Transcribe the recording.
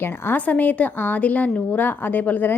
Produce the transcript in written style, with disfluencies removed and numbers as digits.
ആ സമയത്ത് ആദില, നൂറ, അതേപോലെ തന്നെ